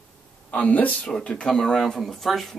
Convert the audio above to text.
On this floor, to come around from the first